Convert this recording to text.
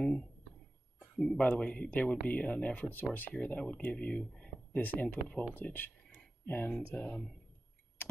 By the way, there would be an effort source here that would give you this input voltage. And